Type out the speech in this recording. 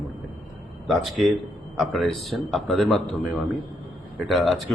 তো আজকে আপনারা এসেছেন, আপনাদের মাধ্যমেও আমি এটা আজকে।